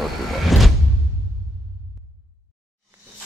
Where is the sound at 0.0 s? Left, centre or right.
Centre.